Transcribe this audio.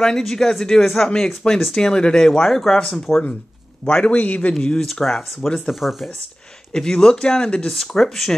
What I need you guys to do is help me explain to Stanley today, why are graphs important? Why do we even use graphs? What is the purpose? If you look down in the description,